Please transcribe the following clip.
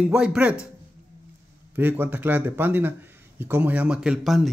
White bread. Fíjese cuántas clases de pan, Dina. ¿Y cómo se llama aquel pan?